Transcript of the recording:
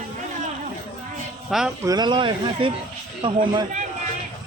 ครับ ผืนละ 150 ผ้าห่มไหม